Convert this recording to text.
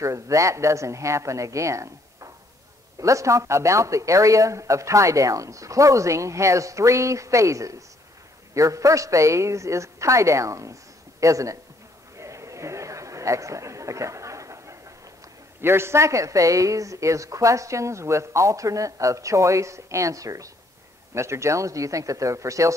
Sure that doesn't happen again. Let's talk about the area of Tiedowns. Closing has three phases. Your first phase is tie-downs, isn't it? Excellent. Okay. Your second phase is questions with alternate of choice answers. Mr. Jones, do you think that the for sale